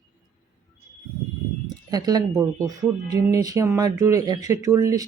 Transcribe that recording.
1 লাখ বর্গফুট জিমনেশিয়াম মাঠ জুড়ে 140।